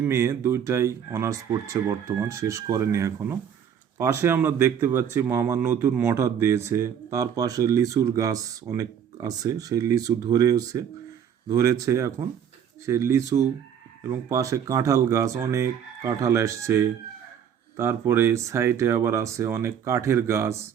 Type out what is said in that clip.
মেয়ে দুইটাই অনার্স পড়ছে বর্তমান, শেষ করেনি এখনো। পাশে আমরা দেখতে পাচ্ছি মামা নতুন মোটর দিয়েছে। তার পাশে লিচুর গাছ অনেক আছে, সেই লিচু ধরেছে এখন সেই লিচু। এবং পাশে কাঁঠাল গাছ, অনেক কাঁঠাল আসছে। তারপরে সাইডে আবার আছে অনেক কাঠের গাছ।